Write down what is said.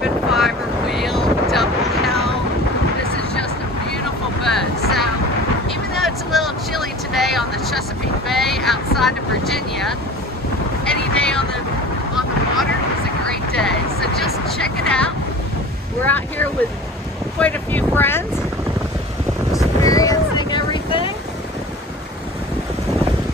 Fiber wheel, double helm. This is just a beautiful boat. So even though it's a little chilly today on the Chesapeake Bay outside of Virginia, any day on the water is a great day. So just check it out. We're out here with quite a few friends, experiencing everything.